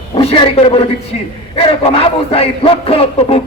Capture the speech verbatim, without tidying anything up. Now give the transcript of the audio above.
হুঁশিয়ারি করে বলে দিচ্ছি, এরকম আবু সাইদ লক্ষ লক্ষ বুক।